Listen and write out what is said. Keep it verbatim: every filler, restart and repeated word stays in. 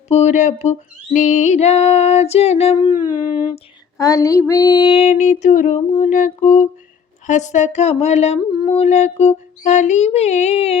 పురపు నీరాజనం అలివేణి తురుమునకు హసకమలమ్ములకు అలివే.